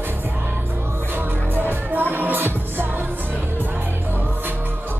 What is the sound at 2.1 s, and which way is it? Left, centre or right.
Music, right.